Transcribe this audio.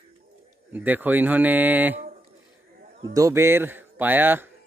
देखो इन्होंने 2 बेर पाया।